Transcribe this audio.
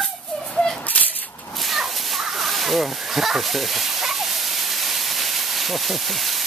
Oh.